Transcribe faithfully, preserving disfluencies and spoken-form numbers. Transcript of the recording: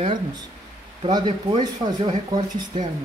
Para depois fazer o recorte externo.